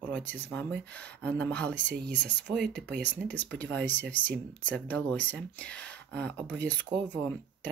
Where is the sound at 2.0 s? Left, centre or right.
Right.